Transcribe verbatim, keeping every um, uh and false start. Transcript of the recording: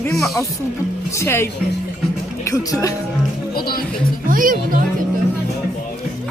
Değil mi? Asıl bu şey kötü. O daha kötü. Hayır, bu daha kötü.